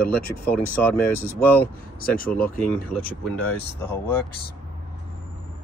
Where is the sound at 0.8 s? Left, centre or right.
Centre.